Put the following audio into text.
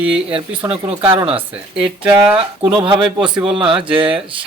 এর পিছনে কোনো কারণ আছে? এটা কোনোভাবে পসিবল না যে।